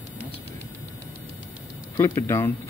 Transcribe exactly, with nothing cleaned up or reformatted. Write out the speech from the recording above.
Must be. Flip it down.